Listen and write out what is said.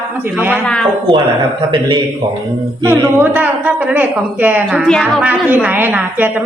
สิแม่ เขากลัวเหรอครับ ถ้าเป็นเลขของเจ๊ ไม่รู้ถ้าเป็นเลขของแกนะ ทุกอย่างเขา มาที่ไหนนะแกจะ